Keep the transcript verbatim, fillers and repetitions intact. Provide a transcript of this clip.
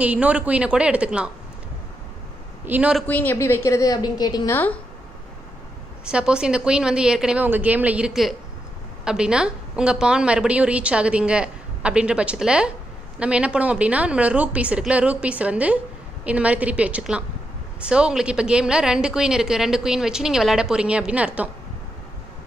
இன்னொரு குயினை கூட எடுத்துக்கலாம். இன்னொரு குயின் எப்படி வைக்கிறது அப்படின்னு கேட்டிங்கன்னா, சப்போஸ் இந்த குயின் வந்து ஏற்கனவே உங்கள் கேமில் இருக்குது அப்படின்னா உங்கள் பான் மறுபடியும் ரீச் ஆகுதுங்க அப்படின்ற பட்சத்தில் நம்ம என்ன பண்ணுவோம் அப்படின்னா, நம்மளோட ரூக் பீஸ் இருக்குல்ல, ரூக் பீஸை வந்து இந்த மாதிரி திருப்பி வச்சுக்கலாம். ஸோ உங்களுக்கு இப்போ கேமில் ரெண்டு குயின் இருக்குது, ரெண்டு குயின் வச்சு நீங்கள் விளையாட போகிறீங்க அப்படின்னு அர்த்தம்.